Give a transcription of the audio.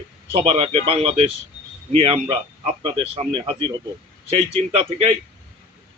সবার আগে বাংলাদেশ নিয়ে আমরা আপনাদের সামনে হাজির হব। সেই চিন্তা থেকেই।